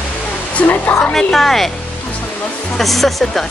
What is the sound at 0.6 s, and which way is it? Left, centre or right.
Speech, left.